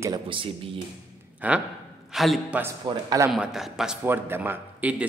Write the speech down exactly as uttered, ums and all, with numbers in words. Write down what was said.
Kɛlɛ ko se b'i ye han, hali passeport, ala ma ta passeport dama e.